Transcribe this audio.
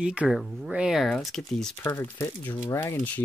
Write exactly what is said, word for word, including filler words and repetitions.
Secret rare. Let's get these Perfect Fit Dragon Shield.